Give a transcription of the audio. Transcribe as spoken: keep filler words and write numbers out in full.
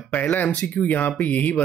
पहला एमसीक्यू यहाँ पे यही।